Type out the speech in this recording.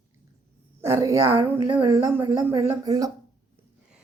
നിറയെ ആഴമില്ല. വെള്ളം വെള്ളം വെള്ളം വെള്ളം.